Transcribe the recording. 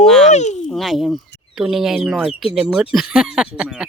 งามไง ตัวใหญ่ๆ น้อยกินได้หมด ปูแม่